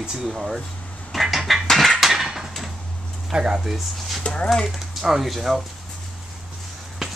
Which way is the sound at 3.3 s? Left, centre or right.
Centre.